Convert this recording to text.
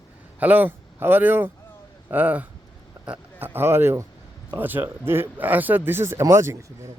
Hello, how are you? How are you? আচ্ছা, this is amazing.